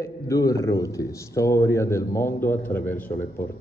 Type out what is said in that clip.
Durruti, storia del mondo attraverso le portate.